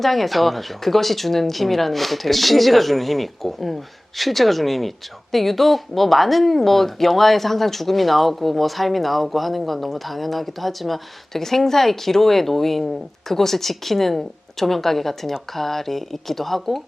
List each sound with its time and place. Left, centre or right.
0.0 s speech: centre